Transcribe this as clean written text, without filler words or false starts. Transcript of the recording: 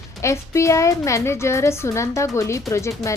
FBI manager Sunanda Goli, project.